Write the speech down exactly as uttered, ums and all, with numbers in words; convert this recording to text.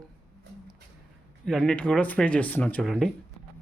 ఇవన్నిటికీ కూడా స్ప్రే చేస్తున్నాం చూడండి.